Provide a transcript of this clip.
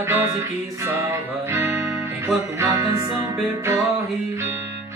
Dose que salva, enquanto uma canção percorre.